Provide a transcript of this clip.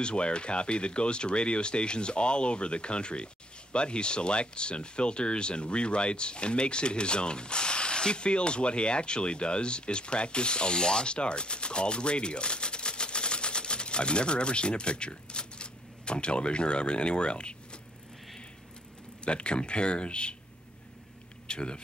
Newswire copy that goes to radio stations all over the country. But he selects and filters and rewrites and makes it his own. He feels what he actually does is practice a lost art called radio. I've never ever seen a picture on television or ever anywhere else that compares to the